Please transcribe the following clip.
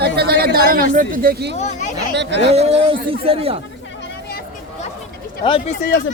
একটা জায়গায় দাঁড়ান, আমরা একটু দেখি। এই সিক্স এরিয়া। এই পিছিয়ে আছে।